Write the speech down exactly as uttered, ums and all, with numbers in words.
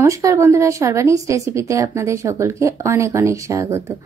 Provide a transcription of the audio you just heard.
নমস্কার বন্ধুরা, সর্বাণীস রেসিপিতে আপনাদের সকলকে অনেক অনেক স্বাগত।